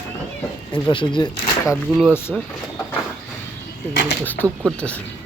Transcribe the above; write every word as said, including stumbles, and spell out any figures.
এই পাশে যে কাঠগুলো আছে এগুলোকে স্তূপ করতেছে।